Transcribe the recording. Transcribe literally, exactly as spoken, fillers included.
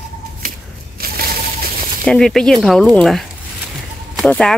แซนด์วิชไปยื่นเผาลุงล่ะ ตัวสาม